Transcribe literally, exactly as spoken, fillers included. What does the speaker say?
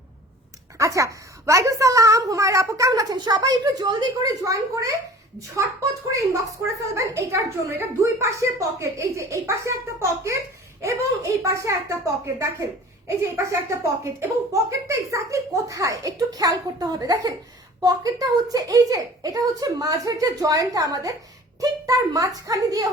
আচ্ছা, ওয়ালাইকুম সালাম হুমায়রা আপু, কেমন আছেন? সবাই একটু জলদি করে জয়েন করে ঝটপট করে ইনবক্স করে ফেলবেন এটার জন্য। এটা দুই পাশে পকেট, এই যে এই পাশে একটা পকেট এবং এই পাশে একটা পকেট। দেখেন, এই যে এই পাশে একটা পকেট, এবং পকেটটা এক্স্যাক্টলি কোথায় একটু খেয়াল করতে হবে। দেখেন, পকেটটা হচ্ছে এই যে এটা হচ্ছে মাঝের যে জয়েন্টটা আমাদের, ঠিক তার মাঝখানে দিয়ে।